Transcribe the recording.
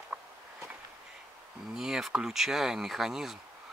Не включая механизм.